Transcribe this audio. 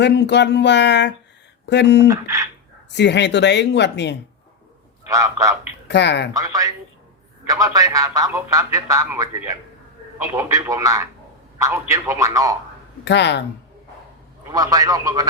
พิ่นก่อนว่าเพิ่นสิให้ตัวใดงวดนี่ ครับครับ ค่ะ มาใส่ก็มาใส่53 63 73มันว่าจะเรียนของผมถึงผมนา5 6 7ผมหันนอก ค่ะ ผมมาใส่ร่องมันก็